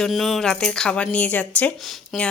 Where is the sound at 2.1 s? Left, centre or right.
Centre.